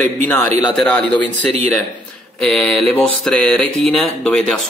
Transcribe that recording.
I binari laterali dove inserire le vostre retine dovete